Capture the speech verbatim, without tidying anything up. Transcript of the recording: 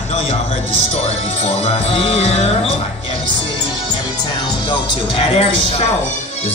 I know y'all heard this story before, right? Yeah. Like every city, every town we go to, at every show. There's